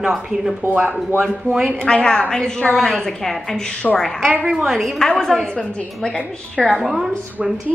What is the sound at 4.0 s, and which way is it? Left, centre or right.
Speech, centre.